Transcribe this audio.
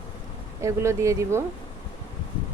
এগুলো দিয়ে দিব।